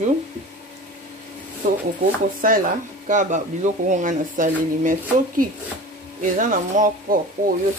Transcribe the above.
So okoki kosala kaka biloko oyo ngai nasaleli, mais soki eza na moko oyo.